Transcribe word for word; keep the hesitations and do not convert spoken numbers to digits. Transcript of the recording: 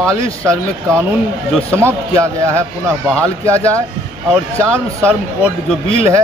चौवालीस श्रमिक कानून जो समाप्त किया गया है पुनः बहाल किया जाए और चार श्रम कोड जो बिल है।